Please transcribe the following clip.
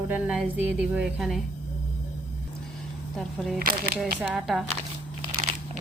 Nice দিয়ে দিব এখানে। তারপরে এই প্যাকেটে হয়েছে আটা।